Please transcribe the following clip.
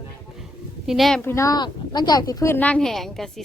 นี่แน่พี่น้องหลังจากที่พื้นนั่งแห้งก็สิ